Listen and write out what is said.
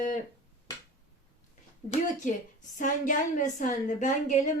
Diyor ki sen gelmesen de ben gelemem.